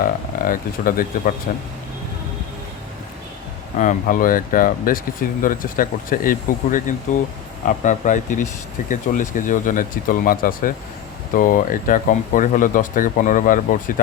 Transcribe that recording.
কিছুটা দেখতে পাচ্ছেন। ভালো একটা বেশ কিছুদিন ধরে চেষ্টা করছে। এই পুকুরে কিন্তু আপনার প্রায় 30 থেকে 40 কেজি ওজনের চিতল মাছ আছে। তো এটা কম করে হলো 10 থেকে 15 বার বড়শিতে।